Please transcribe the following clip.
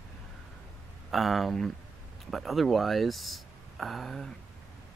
But otherwise,